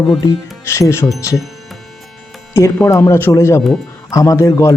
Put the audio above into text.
পর্বটি শেষ হচ্ছে। এরপর আমরা চলে যাব আমাদের গল্প।